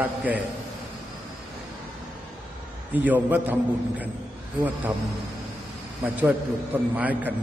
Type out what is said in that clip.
แก่ นิยมก็ทำบุญกันหรือว่าทำ มาช่วยปลูกต้นไม้กัน